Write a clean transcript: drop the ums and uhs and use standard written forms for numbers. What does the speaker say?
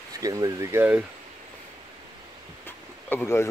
Just getting ready to go. Other guys.